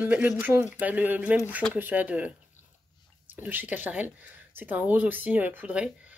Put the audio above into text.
Le bouchon, le même bouchon que celui de chez Cacharel. C'est un rose aussi poudré.